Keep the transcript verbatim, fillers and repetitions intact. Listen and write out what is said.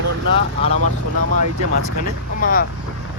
না আর আমার সোনা মা এই যে মাঝখানে, মা।